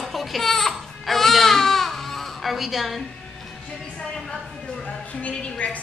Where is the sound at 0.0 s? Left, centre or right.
Centre.